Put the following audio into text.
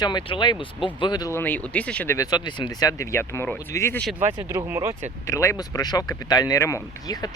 Сьомий тролейбус був виготовлений у 1989 році. У 2022 році тролейбус пройшов капітальний ремонт. Їхати.